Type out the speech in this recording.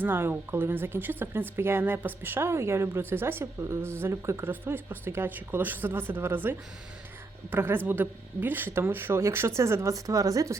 Знаю, коли він закінчиться. В принципі, я не поспішаю, я люблю цей засіб, залюбки користуюсь, просто я очікувала, що за 22 рази прогрес буде більший, тому що якщо це за 22 рази, то